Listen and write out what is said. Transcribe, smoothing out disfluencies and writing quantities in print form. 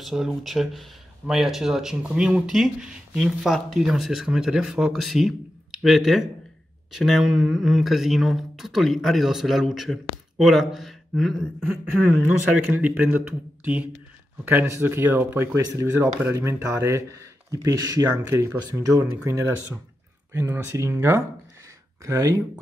La luce ormai è accesa da 5 minuti, infatti vediamo se riesco a mettere a fuoco, sì, vedete? Ce n'è un casino, tutto lì a ridosso della luce. Ora, non serve che li prenda tutti, ok? Nel senso che io poi questi li userò per alimentare i pesci anche nei prossimi giorni, quindi adesso prendo una siringa, ok?